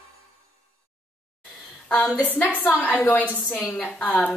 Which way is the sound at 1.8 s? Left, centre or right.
Left.